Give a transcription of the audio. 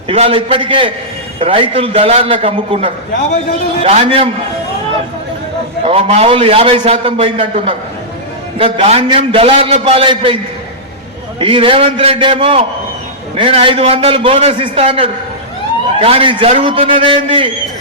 ఇవాళ ఇప్పటికే రైతులు దళారులకు అమ్ముకున్నారు. ధాన్యం మా వాళ్ళు 50% పోయిందంటున్నారు. ఇంకా ధాన్యం దళారుల పాలైపోయింది. ఈ రేవంత్ రెడ్డి ఏమో నేను 500 బోనస్ ఇస్తా అన్నాడు. కానీ జరుగుతున్నదేంది?